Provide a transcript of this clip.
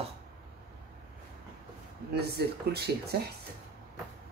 نزل كلشي لتحت.